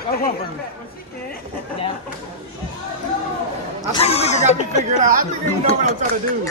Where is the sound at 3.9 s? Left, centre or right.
Left.